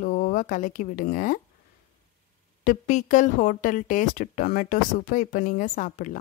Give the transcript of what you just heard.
ஸ்லோவாக கலக்கி விடுங்க. Typical hotel taste tomato சூப்பை இப்போ நீங்கள் சாப்பிடலாம்.